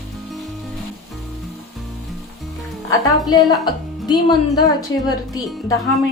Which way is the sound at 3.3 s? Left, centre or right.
Centre.